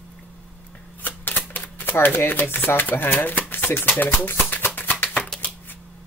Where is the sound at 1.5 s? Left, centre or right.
Left.